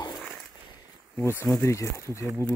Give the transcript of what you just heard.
Вот смотрите, тут я буду.